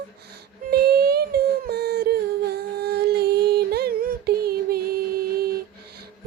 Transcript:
నేను మరువలేనంటివి.